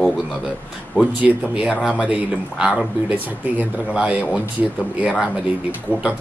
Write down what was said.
പോകുന്നത്. ഒഞ്ചിയത്തും ഏറാമലയിലും RMPയുടെ ശക്തി കേന്ദ്രങ്ങളായ ഒഞ്ചിയത്തും ഏറാമലയിലും കൂട്ട.